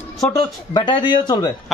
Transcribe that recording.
ছোট ব্যাটারি দিয়ে চলবে।